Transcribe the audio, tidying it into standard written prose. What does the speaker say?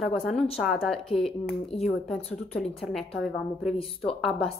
Cosa annunciata che io e penso tutto l'internet avevamo previsto abbastanza.